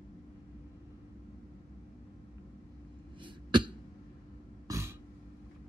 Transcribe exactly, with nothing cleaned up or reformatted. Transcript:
(no speech)